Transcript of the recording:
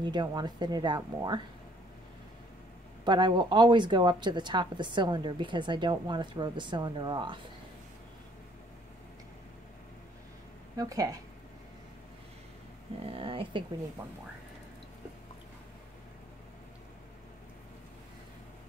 You don't want to thin it out more. But I will always go up to the top of the cylinder because I don't want to throw the cylinder off. Okay. I think we need one more.